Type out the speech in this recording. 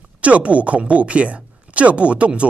这部恐怖片，这部动作。